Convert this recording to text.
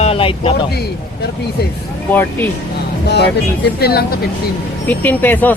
Light na to? 40 per pieces. 40 per piece. 15 lang to, 15. 15 pesos.